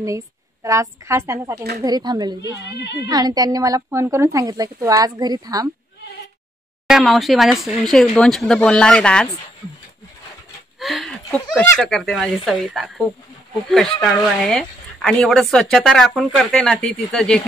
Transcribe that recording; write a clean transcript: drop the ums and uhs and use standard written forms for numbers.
नाही तर आज खास त्यांच्यासाठी मी घरी थांबलेली होती आणि त्यांनी मला फोन करून सांगितलं की तू आज घरी थांब. मावशी माझ्या विषयी दोन शब्द बोलणार आहेत आज. खूप कष्ट करते माझी सविता, खूप खूप कष्टाळू आहे आणि एवढं स्वच्छता राखून करते ना ती, तिचं जे.